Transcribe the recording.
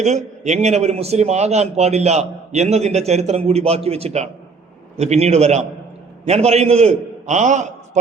എങ്ങനെ ഒരു മുസ്ലിം ആകാൻ പാടില്ല എന്നതിന്റെ ചരിത്രം കൂടി ബാക്കി വെച്ചിട്ടാണ്. ഇത് പിന്നീട് വരാം. ഞാൻ പറയുന്നത് ആ.